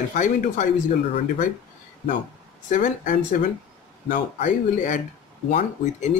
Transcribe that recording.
And 5 into 5 is equal to 25. Now 7 and 7. Now I will add 1 with any